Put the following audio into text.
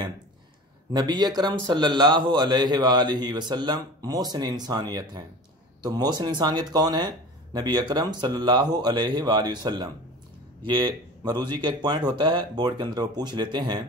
नबी अकरम सल्लल्लाहु अलैहि वसल्लम मोहसिन इंसानियत हैं। तो मोहसिन इंसानियत कौन है? नबी अकरम सल्लल्लाहु अलैहि वसल्लम। ये मरूज़ी का एक पॉइंट होता है, बोर्ड के अंदर वो पूछ लेते हैं।